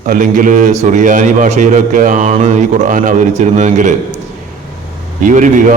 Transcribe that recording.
അല്ലെങ്കിൽ സുറിയാനി ഭാഷയിലൊക്കെ ആണ് ഈ ഖുർആൻ അവതരിച്ചിരുന്നതെങ്കിൽ ഈ ഒരു